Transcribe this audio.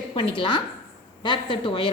Check பண்ணிக்கலாம். Back தட்டு wire.